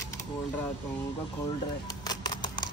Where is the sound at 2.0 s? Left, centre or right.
Centre.